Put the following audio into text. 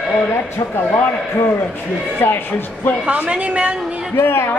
Oh, that took a lot of courage, you fascist bitch. How many men needed? Yeah,